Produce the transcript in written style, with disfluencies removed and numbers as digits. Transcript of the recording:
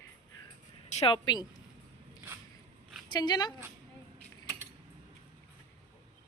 Shopping. Sanjana.